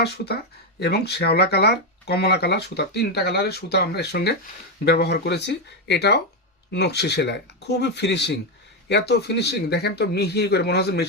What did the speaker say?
সুতা এবং শ্যাওলা কালার, কমলা কালার সুতা, তিনটা কালারের সুতা আমরা এর সঙ্গে ব্যবহার করেছি। এটাও নকশি সেলাই, খুবই ফিনিশিং, এত ফিনিশিং দেখেন তো, মিহি করে মনে হচ্ছে।